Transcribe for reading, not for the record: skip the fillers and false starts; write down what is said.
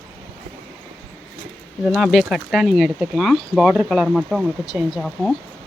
இதெல்லாம் அப்படியே கட்டாக நீங்கள் எடுத்துக்கலாம். பார்டர் கலர் மட்டும் உங்களுக்கு சேஞ்ச் ஆகும்.